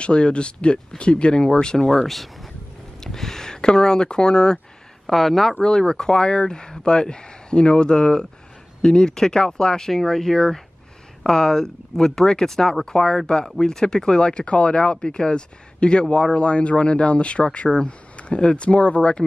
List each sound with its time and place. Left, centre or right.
0.0 s speech: left
1.8 s speech: centre
2.0 s speech: centre
3.0 s speech: centre
5.0 s speech: centre
5.6 s speech: left
15.0 s speech: left